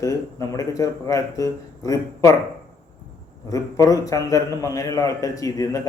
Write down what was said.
നമ്മുടെയൊക്കെ ചെറുപ്പകാലത്ത് റിപ്പർ ചന്ദ്രനും അങ്ങനെയുള്ള ആൾക്കാർ ചെയ്തിരുന്ന.